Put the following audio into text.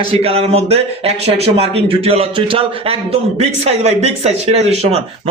Colour মধ্যে 100 100 marking, ঝুটিওয়ালা চুইঠাল, একদম big size ভাই, বিগ সাইজ, সিরাজের সমান।